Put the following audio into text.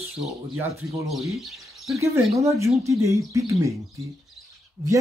O di altri colori, perché vengono aggiunti dei pigmenti.